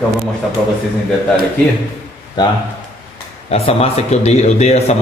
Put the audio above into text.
Então eu vou mostrar para vocês em detalhe aqui, tá? Essa massa aqui eu dei essa